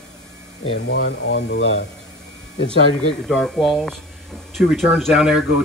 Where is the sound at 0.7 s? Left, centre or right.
Left.